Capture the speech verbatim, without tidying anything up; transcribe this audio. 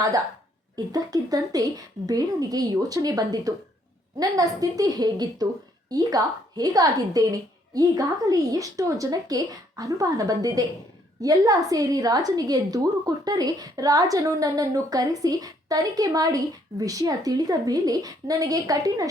ಆದ. ಇದ್ದಕ್ಕಿದ್ದಂತೆ ಬೇಡನಿಗೆ ಯೋಚನೆ ಬಂದಿತು. ನನ್ನ ಸ್ಥಿತಿ ಹೇಗಿತ್ತು, ಈಗ ಹೇಗಾಗಿದ್ದೇನೆ? ಈಗಾಗಲೇ ಎಷ್ಟೋ ಜನಕ್ಕೆ ಅನುಮಾನ ಬಂದಿದೆ. ಎಲ್ಲ ಸೇರಿ ರಾಜನಿಗೆ ದೂರು ಕೊಟ್ಟರೆ ರಾಜನು ನನ್ನನ್ನು ಕರೆಸಿ ತನಿಖೆ ಮಾಡಿ ವಿಷಯ ತಿಳಿದ ಮೇಲೆ ನನಗೆ ಕಠಿಣ.